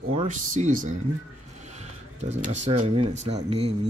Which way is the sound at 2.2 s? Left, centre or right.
Right.